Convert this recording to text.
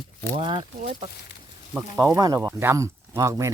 ปวก โอ้ย ปัก บักเป๋ามาแล้วบ่ ดำ ออกแม่